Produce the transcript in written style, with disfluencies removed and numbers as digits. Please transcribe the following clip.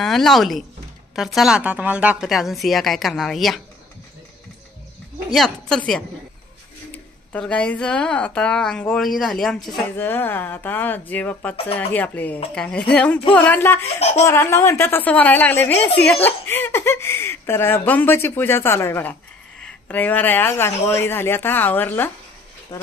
लावली. तर चला आता तुम्हाला दाखवते अजून सिया काय करणार आहे. या या, चल सिया. तर गाईज, आता आंघोळ ही झाली आमची साईज. आता जे बाप्पाचं हे आपले काय म्हणते, पोरांना पोरांना म्हणतात असं म्हणायला लागले मी सियाला. तर बंबची पूजा चालू आहे बघा. रविवार आहे आज, आंघोळी झाली, आता आवरलं. तर.